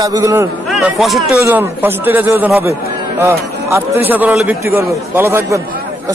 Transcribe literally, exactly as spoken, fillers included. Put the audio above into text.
গাভীগুলোর পঁয়ষট্টি ওজন, পঁয়ষট্টি কেজি ওজন হবে। আটত্রিশ হাজার হলে বিক্রি করবে। ভালো থাকবেন।